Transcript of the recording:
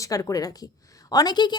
পরিষ্কার করে রাখি। অনেকেই।